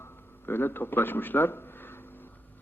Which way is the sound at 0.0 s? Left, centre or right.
Left.